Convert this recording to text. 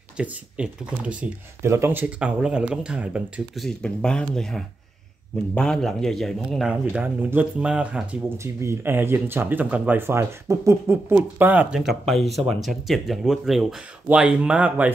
71ทุกคนดูสิ เดี๋ยวเราต้อง check out แล้วกันเราต้องถ่ายบันทึกดูสิเหมือนบ้านเลยค่ะ เหมือนบ้านหลังใหญ่ๆห้องน้ำอยู่ด้านนู้นเลิศมากค่ะทีวงทีวีแอร์เย็นฉ่ำที่สำคัญ Wi-Fi ปุ๊บปุ๊บปุ๊บปุ๊บป้าบยังกลับไปสวรรค์ชั้น 7อย่างรวดเร็ว ไวมากไว